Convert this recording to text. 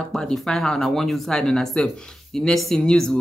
Dey find how una wan use hide una sef. The next thing, news will.